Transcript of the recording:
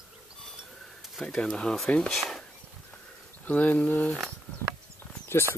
Back down to half inch, and then just for